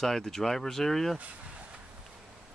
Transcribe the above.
Inside the driver's area.